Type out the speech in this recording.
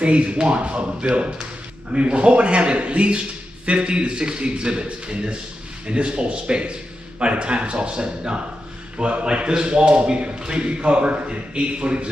Phase one of the build. I mean, we're hoping to have at least 50 to 60 exhibits in this whole space by the time it's all said and done. But like this wall will be completely covered in 8-foot exhibits.